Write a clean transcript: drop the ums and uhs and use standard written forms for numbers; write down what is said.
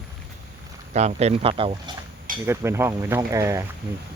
กางเต็นท์พักเอา นี่ก็จะเป็นห้องแอร์มี